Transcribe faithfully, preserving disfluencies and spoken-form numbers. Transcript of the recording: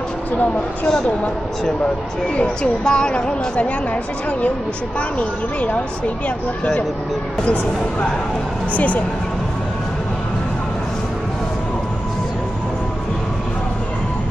知道吗？听得懂吗？对，酒吧，然后呢，咱家男士畅饮五十八米一位，然后随便喝啤酒就行了。谢谢。